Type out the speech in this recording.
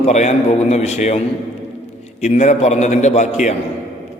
പറയാൻ പോകുന്ന വിഷയം ഇന്നലെ പറഞ്ഞതിന്റെ ബാക്കിയാണ്.